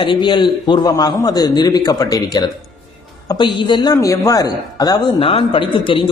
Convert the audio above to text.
அறிவியல் பூர்வமாகவும் அது நிரூபிக்கப்பட்டிருக்கிறது. அப்ப இதெல்லாம் எவ்வாறு, அதாவது நான் படித்து தெரிந்து